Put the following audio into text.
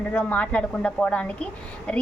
మాట్లాడకుండా పోవడానికి.